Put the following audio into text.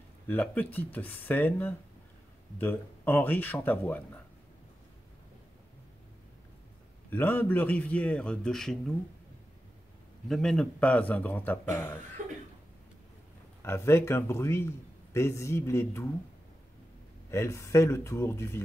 La petite Seine de Henri Chantavoine. L'humble rivière de chez nous ne mène pas un grand tapage. Avec un bruit paisible et doux, elle fait le tour du village.